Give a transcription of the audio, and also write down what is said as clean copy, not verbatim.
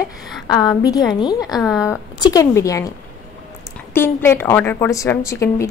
Biryani, chicken biryani 3 plate order করেছিলাম chicken.